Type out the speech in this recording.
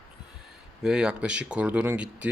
Ve yaklaşık koridorun gittiği.